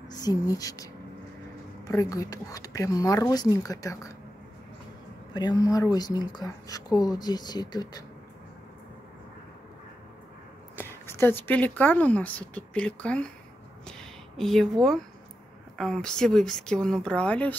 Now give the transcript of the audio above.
Синички прыгают. Ух ты, прям морозненько так. Прям морозненько. В школу дети идут. Кстати, пеликан у нас. Вот тут пеликан. Его все вывески он убрали.